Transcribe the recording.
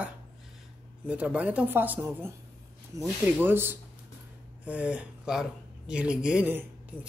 Meu trabalho não é tão fácil não, viu? Muito perigoso. É, claro, desliguei, né? Tem que